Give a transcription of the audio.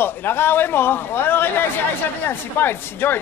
Inakaaway mo. O ano kaya si Aisha din yan? Si Pards, si George.